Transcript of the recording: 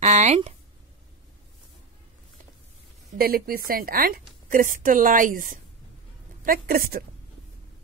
And deliquescent and crystallize, like crystal.